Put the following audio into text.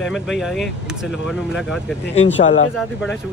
अहमद भाई आए हैं, उनसे लाहौर में मुलाकात करते हैं इंशाल्लाह। उनके साथ भी बड़ा।